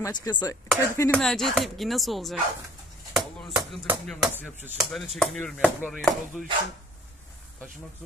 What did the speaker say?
Açıkçası. Kadifenin vereceği tepki nasıl olacak? Vallahi sıkıntı, bilmiyorum nasıl yapacağız. Şimdi ben de çekiniyorum ya. Buraların yeni olduğu için taşımak zor.